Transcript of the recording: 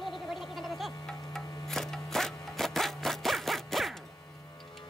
बीच में गोटी लगती है सेंटर में उसके।